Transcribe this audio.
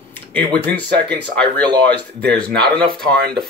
Within seconds, I realized there's not enough time to